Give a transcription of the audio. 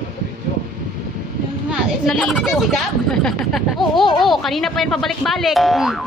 Yun nga. Eh, si Nalipo. Gab, si Gab. Oo. Kanina pa yan pabalik-balik.